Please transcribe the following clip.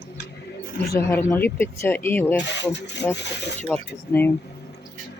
Дуже гарно ліпиться і легко, легко працювати з нею.